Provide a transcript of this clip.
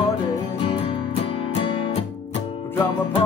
Party.